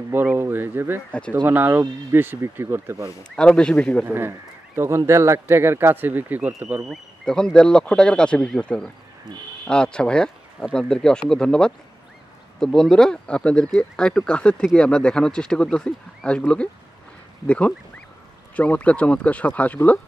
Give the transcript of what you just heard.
বড় হয়ে যাবে, তখন আরো বেশি বিক্রি করতে পারবো। আরো বেশি বিক্রি করতে পারবো। হ্যাঁ, তখন 1.5 লাখ টাকার কাছে বিক্রি করতে পারবো। তখন 1.5 লক্ষ টাকার কাছে বিক্রি করতে পারবে। আচ্ছা ভাইয়া, আপনাদেরকে অসংখ্য ধন্যবাদ। তো বন্ধুরা, আপনাদেরকে আর একটু কাছের থেকে আমরা দেখানোর চেষ্টা করতেছি হাঁসগুলোকে। দেখুন চমৎকার চমৎকার সব হাঁসগুলো।